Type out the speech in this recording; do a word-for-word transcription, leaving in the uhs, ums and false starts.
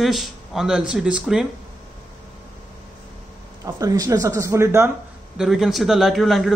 On the L C D screen. After initial successfully done, there we can see the latitude longitude.